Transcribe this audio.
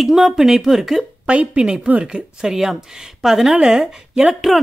Sigma பிணைப்பும் இருக்குது, by பிணைப்பும் இருக்குது. சரியா? இப்போ அதனால் எலக்ட்ரான்.